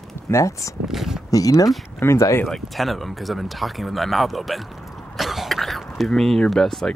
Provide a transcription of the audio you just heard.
Gnats? You eating them? That means I ate like 10 of them because I've been talking with my mouth open. Give me your best